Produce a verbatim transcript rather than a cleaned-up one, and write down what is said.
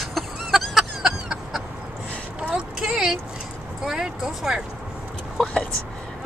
Okay. Go ahead, go for it. What?